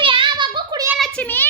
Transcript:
ಯಾವಾಗೂ ಕುಡಿಯಲ್ಲ ಚಿನಿ.